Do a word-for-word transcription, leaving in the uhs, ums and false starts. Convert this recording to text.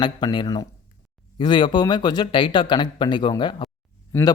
Connect பண்ணிடணும். இது எப்போவுமே கொஞ்சம் டைட்டாக கனெக்ட் பண்ணிக்கோங்க. இந்த.